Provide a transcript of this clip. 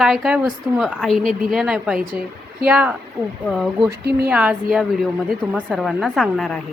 काय काय वस्तू आईने दिल्या नाही पाहिजे, या गोष्टी मी आज या व्हिडिओमध्ये तुम्हा सर्वांना सांगणार आहे.